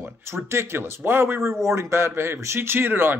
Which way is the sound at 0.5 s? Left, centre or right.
Right.